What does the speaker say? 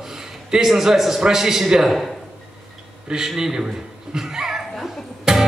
Песня называется «Спроси себя, пришли ли вы?».